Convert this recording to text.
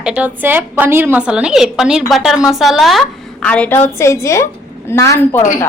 এটা হচ্ছে পনির মশলা নাকি, পনির বাটার মশলা। আর এটা হচ্ছে এই যে নান পরোটা।